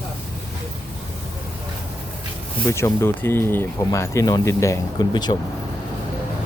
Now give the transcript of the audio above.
คุณผู้ชมดูที่ผมมาที่โนนดินแดงคุณผู้ชม